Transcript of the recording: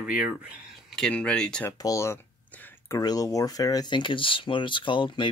We're getting ready to pull a guerrilla warfare, I think is what it's called.